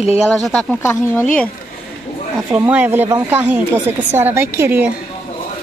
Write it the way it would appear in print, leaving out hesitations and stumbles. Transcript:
E ela já tá com um carrinho ali. Ela falou, mãe, eu vou levar um carrinho que eu sei que a senhora vai querer.